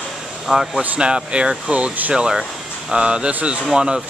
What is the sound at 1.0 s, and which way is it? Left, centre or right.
Speech, right.